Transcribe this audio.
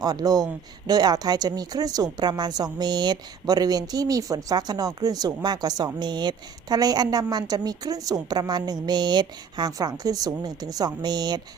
อ่อนลง โดยอ่าวไทยจะมีคลื่นสูงประมาณ 2 เมตร บริเวณที่มีฝนฟ้าคะนองคลื่นสูงมากกว่า 2 เมตร ทะเลอันดามันจะมีคลื่นสูงประมาณ 1 เมตร ห่างฝั่งคลื่นสูง 1-2 เมตร